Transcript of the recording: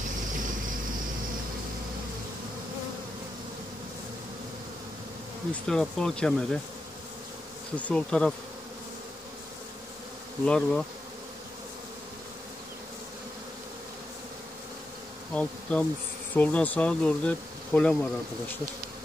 Üst taraf bal kemeri. Şu sol taraf larva. Alttan soldan sağa doğru da polen var arkadaşlar.